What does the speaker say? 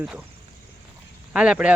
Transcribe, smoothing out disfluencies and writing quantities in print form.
તો હાલ આપણે.